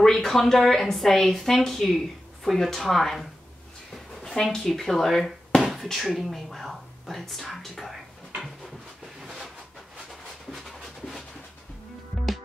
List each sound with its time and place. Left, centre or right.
0.0 s a woman's voice: centre
4.4 s a woman's voice: centre
9.2 s a sound: centre
10.2 s dog: centre